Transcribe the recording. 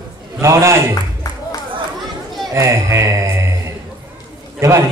Mnaonaje? Ehe. Jamani.